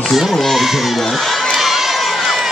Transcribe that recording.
Sienna will be coming back.